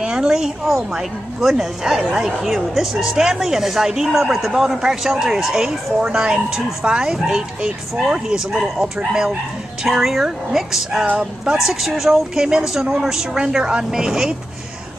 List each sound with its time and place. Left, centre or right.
0.0 s speech: centre